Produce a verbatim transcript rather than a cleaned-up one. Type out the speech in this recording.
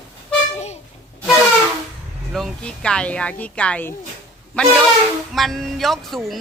ลงขี้ไก่ค่ะขี้ไก่ มันยกมันยกสูง